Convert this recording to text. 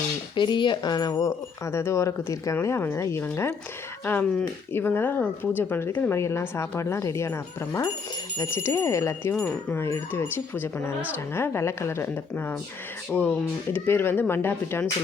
பெரிய அதாவது ஓரக்குத்தி இருக்காங்களே அவங்க தான் இவங்க. இவங்க தான் பூஜை பண்ணுறதுக்கு இந்த மாதிரி எல்லாம் சாப்பாடெலாம் ரெடியான அப்புறமா வச்சுட்டு எல்லாத்தையும் எடுத்து வச்சு பூஜை பண்ண ஆரம்பிச்சிட்டாங்க. வெள்ளை கலர் அந்த இது பேர் வந்து மண்டாப்பிட்டான்னு சொல்லுவாங்க.